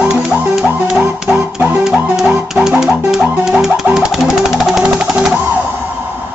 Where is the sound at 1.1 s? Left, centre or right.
Centre.